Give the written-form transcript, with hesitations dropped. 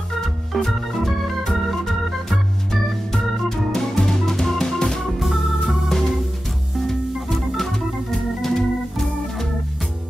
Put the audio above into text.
(no speech)